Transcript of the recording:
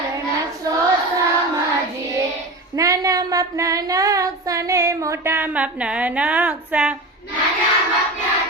નકશો સમજીએ. નાના માપના નકશા ને મોટા માપના નકશા.